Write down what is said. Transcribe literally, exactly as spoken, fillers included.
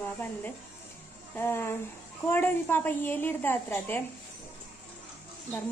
ಬಂದು. ಕೋಡೊಂಜಿ ಪಾಪ ಎಲಿರ್ದ ಹತ್ರತೆ.